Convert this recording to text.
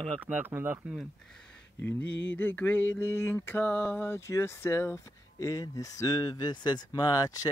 Nachman, Nachman. You need to greatly encourage yourself in his service as much.